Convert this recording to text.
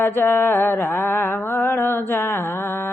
Raja Ravan.